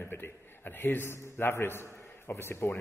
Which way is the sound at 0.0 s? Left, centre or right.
Left.